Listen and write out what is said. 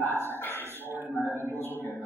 Pasa ese sol maravilloso que